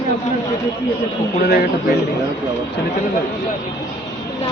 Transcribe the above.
উপরে দেখ একটা বিল্ডিং, চেনে চেনে লাগছে।